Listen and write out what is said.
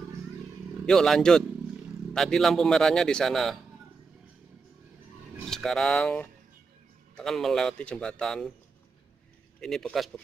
Yuk lanjut. Tadi lampu merahnya di sana. Sekarang kita akan melewati jembatan. Ini bekas.